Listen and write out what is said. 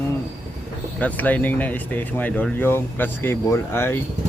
Clutch lining ng STX mga idol, yung clutch cable ay